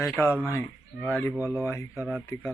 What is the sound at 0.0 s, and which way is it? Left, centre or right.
Speech, left.